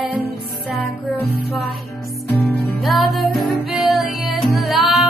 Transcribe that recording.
And sacrifice another billion lives.